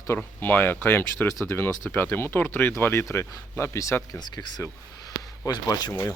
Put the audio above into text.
Має КМ 495 мотор 3,2 літри на 50 кінських сил. Ось бачимо.